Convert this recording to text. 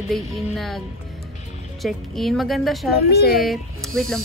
Inn nag check-in. Maganda siya kasi, wait lang.